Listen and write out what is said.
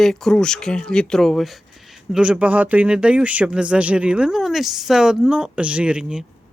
Кружки літрових. Дуже багато і не даю, щоб не зажиріли. Ну, вони все одно жирні.